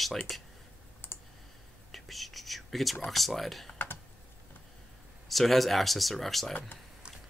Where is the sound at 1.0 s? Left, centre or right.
Left.